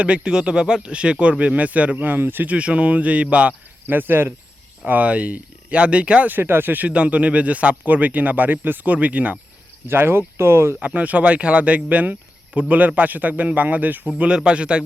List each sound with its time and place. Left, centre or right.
0.0 s speech: right
2.5 s speech: right
3.8 s speech: right
4.9 s speech: right
6.2 s speech: right
6.8 s speech: right
9.9 s speech: right
10.8 s a man's voice: right
14.2 s speech: centre